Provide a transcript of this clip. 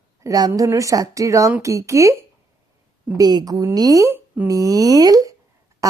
রামধনুর সাতটি রং কি কি? বেগুনি, নীল,